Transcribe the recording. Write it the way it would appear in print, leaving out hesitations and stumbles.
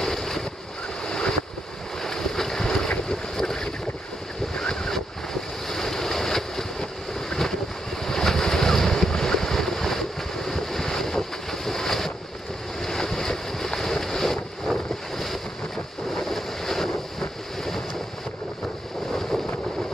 (no speech)